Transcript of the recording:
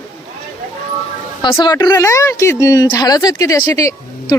असं वाटून राहिलं की झाडच आहेत की ते असे ते.